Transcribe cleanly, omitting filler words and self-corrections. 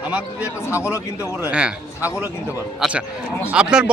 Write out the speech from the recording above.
আমাকে যদি একটা ছাগলও কিনতে পারে, ছাগলও কিনতে পারবো। আচ্ছা, আপনার।